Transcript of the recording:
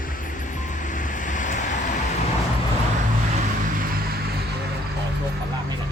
ขอโชคขอลาภให้กับ